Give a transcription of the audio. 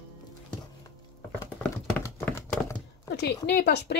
Znači, nije baš.